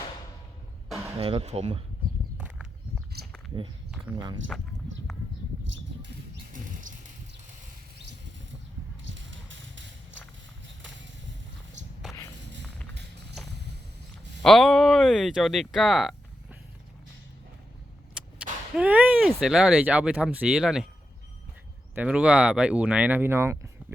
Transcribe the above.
ในรถผมอะ นี่ข้างหลัง โอ้ย เจ้าเด็กก้า เฮ้ย เสร็จแล้วเดี๋ยวจะเอาไปทำสีแล้วนี่ แต่ไม่รู้ว่าไปอู่ไหนนะพี่น้อง